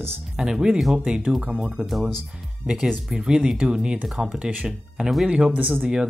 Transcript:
And I really hope they do come out with those, because we really do need the competition. And I really hope this is the year.